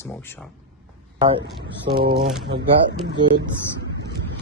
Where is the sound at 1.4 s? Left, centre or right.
Right.